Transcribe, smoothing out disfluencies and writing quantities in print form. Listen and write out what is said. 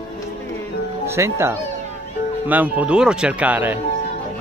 Senta, ma è un po' duro cercare.